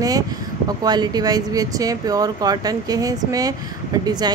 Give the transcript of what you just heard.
हैं और quality wise भी अच्छे हैं, प्योर कॉटन के हैं इसमें और डिज़ाइन।